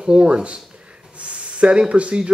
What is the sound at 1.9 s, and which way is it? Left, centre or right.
Speech, right.